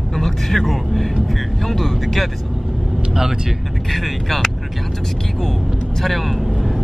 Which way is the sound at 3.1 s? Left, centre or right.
Centre.